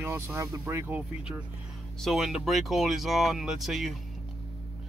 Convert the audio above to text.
You also have the brake hold feature. So when the brake hold is on, let's say you